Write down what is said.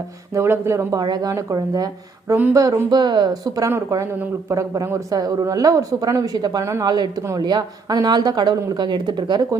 இந்த உலகத்தில் ரொம்ப அழகான குழந்தை, ரொம்ப ரொம்ப சூப்பரான ஒரு குழந்தை வந்து உங்களுக்கு பிறக்க போகிறாங்க. ஒரு நல்ல ஒரு சூப்பரான விஷயத்தை பண்ணணும்னா நாள் எடுத்துக்கணும் இல்லையா? அந்த நாள் தான் கடவுள் உங்களுக்காக எடுத்துகிட்டு இருக்காரு.